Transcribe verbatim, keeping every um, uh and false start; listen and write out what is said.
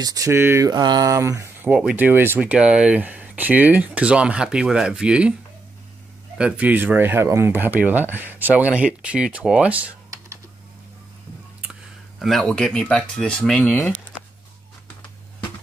To um, what we do is we go Q, because I'm happy with that view. That view's very happy. I'm happy with that. So we're gonna hit Q twice, and that will get me back to this menu.